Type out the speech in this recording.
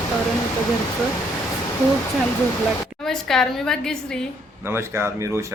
वातावरण होतं घरचं, खूप छान झोप लागते. नमस्कार, मी भाग्यश्री. नमस्कार, मी रोशन.